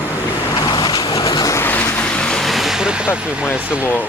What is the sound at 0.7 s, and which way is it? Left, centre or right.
Vehicle, left.